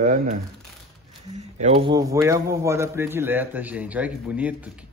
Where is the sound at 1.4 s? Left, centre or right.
Right.